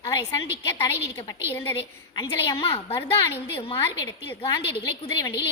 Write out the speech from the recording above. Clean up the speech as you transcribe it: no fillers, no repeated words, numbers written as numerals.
அவரை சந்திக்க தடை விதிக்கப்பட்டு இருந்தது. அஞ்சலை அம்மா பர்தா அணிந்து மார்வேடத்தில் காந்தியடிகளை குதிரை வண்டியில்